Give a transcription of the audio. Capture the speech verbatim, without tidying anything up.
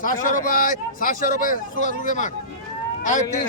सातशे रुपये, सातशे रुपये, सुहास रुपये माग. आहे तीन.